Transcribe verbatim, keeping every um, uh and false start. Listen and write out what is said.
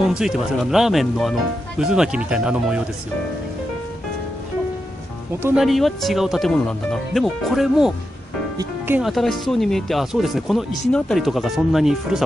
ついてますよ。あのラーメンのあの渦巻きみたいなあの模様ですよ。お隣は違う建物なんだな。でもこれも一見新しそうに見えて、あ、そうですね、この石のあたりとかがそんなに古さ。